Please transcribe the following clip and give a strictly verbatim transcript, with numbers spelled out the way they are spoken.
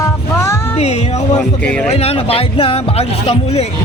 Hindi, ang one K rin. Okay na, nabayad na. Baka gusto mo uli.